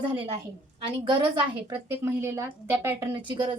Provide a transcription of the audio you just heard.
झालेला आहे आणि गरज आहे, प्रत्येक महिलेला त्या पॅटर्नची गरज.